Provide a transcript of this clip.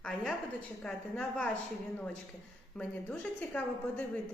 А я буду чекати на ваші віночки. Мені дуже цікаво подивитися.